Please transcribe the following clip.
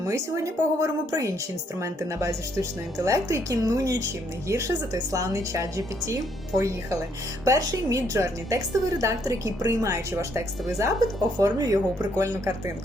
Ми сьогодні поговоримо про інші інструменти на базі штучного інтелекту, які ну нічим не гірше за той славний ChatGPT. Поїхали! Перший — Midjourney – текстовий редактор, який, приймаючи ваш текстовий запит, оформлює його у прикольну картинку.